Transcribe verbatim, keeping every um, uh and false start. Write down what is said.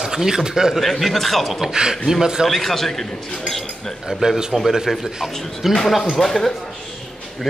Niet gebeuren. Nee, niet met geld althans. Nee. Niet met geld. En ik ga zeker niet wisselen. Nee. Hij blijft dus gewoon bij de V V D. Absoluut. Toen u vanochtend wakker werd, u